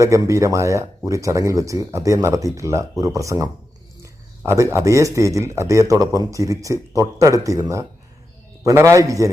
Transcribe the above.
ഗംഭീരമായ ഒരു ചടങ്ങിൽ വെച്ച് അദ്ദേഹം നടത്തിയിട്ടുള്ള ഒരു പ്രസംഗം, അത് അതേ സ്റ്റേജിൽ അദ്ദേഹത്തോടൊപ്പം ചിരിച്ച് തൊട്ടടുത്തിരുന്ന പിണറായി വിജയൻ.